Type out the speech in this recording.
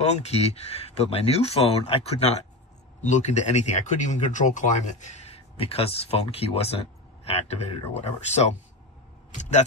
Phone key, but my new phone, I could not look into anything. I couldn't even control climate because PhoneKey wasn't activated or whatever. So that's